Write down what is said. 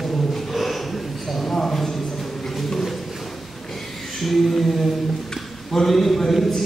Sarmale și s-a făcut. Și vor veni părinții.